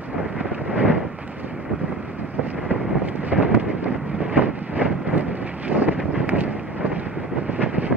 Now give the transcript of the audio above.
(no speech)